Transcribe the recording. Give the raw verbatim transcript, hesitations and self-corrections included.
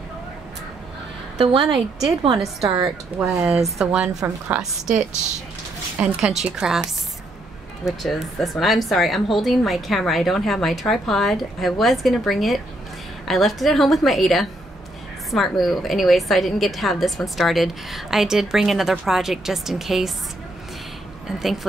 The one I did want to start was the one from Cross Stitch and Country Crafts, which is this one. I'm sorry, I'm holding my camera. I don't have my tripod. I was gonna bring it. I left it at home with my Ada. Smart move. Anyway, so I didn't get to have this one started. I did bring another project just in case, and thankfully